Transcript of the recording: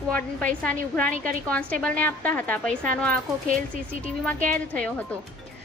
Warden પૈસાની ઉઘરાણી કરી કોન્સ્ટેબલને આપતા હતા. પૈસાનો આખો ખેલ સીસીટીવીમાં કેદ થયો હતો.